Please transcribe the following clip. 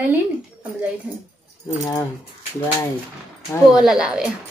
लीन, अब जाइत हन। हाँ, बाय। पोला लावे।